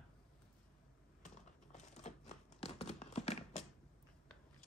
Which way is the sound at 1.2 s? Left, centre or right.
Left.